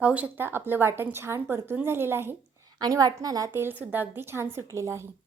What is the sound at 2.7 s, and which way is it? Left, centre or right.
Speech, right.